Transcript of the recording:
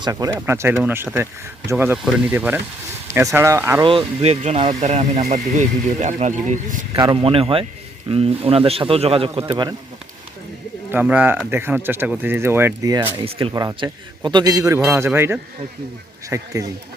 করে আপনার চাইলে ওনার সাথে যোগাযোগ করে নিতে পারেন। এছাড়া আরও দু একজন আড়তদারের আমি নাম্বার দিব এই ভিডিওতে, আপনার যদি কারো মনে হয় ওনাদের সাথেও যোগাযোগ করতে পারেন। তো আমরা দেখানোর চেষ্টা করতেছি যে ওয়েট দিয়ে স্কেল করা হচ্ছে। কত কেজি করে ভরা হচ্ছে ভাই এটা? 60 কেজি।